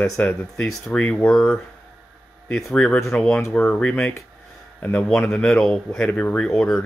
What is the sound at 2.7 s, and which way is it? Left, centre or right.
Speech, centre.